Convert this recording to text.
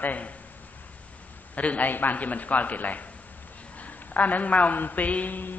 ទេ។ រឿងអីបានជាមិនស្គាល់កិលេស? អានឹងមកអំពី